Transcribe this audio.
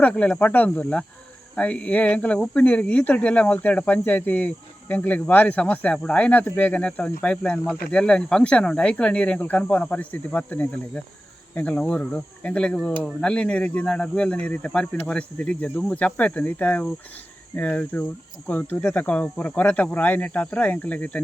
ಪೂರಕ್ಲೆಲ್ಲ ಪಟೊಂದುಲ್ಲ. ಎಂಕ್ಲೆಗ್ ಉಪ್ಪು ನೀರಿಗೆ ಈ ತಟ್ಟಿ ಎಲ್ಲ ಮಲ್ತೆರಡು ಪಂಚಾಯತಿ ಎಂಕ್ಲೆಗ್ ಭಾರಿ ಸಮಸ್ಯೆ ಆಪುಂಡು. ಆಯ್ನಾತ್ ಬೇಗ ನೆತ್ತ ಒಂಜಿ ಪೈಪ್ ಲೈನ್ ಮಲ್ತದ್ದು ಎಲ್ಲ ಒಂಜಿ ಫಂಕ್ಷನ್ ಉಂಡು, ಐಕ್ಲ ನೀರು ಎಂಕುಲು ಕನ್ಪೋನ ಪರಿಸ್ಥಿತಿ ಬತ್ತನೆ ಎಂಕಲೆಗ್. ಎಂಕಲ್ನ ಊರುಡು ಎಂಕಲೆಗ್ ನಲ್ಲಿ ನೀರು ಇಜ್ಜಿಂದಾಂಡ ಗುವೆಲ್ದ ನೀರು ಇತ್ತೆ ಪರ್ಪಿನ ಪರಿಸ್ಥಿತಿ ಇಜ್ಜೆ. ದುಂಬು ಚಪ್ಪೆ ಇತ್ತಂದು ಇತ್ತೆ ತುದೆತ ಪೂರ ಕೊರತೆ ಪೂರ ಆಯ್ನೆಟ್ಟಾತ್ರ ಎಂಕಲೆಗ್ ಇತ್ತೆ.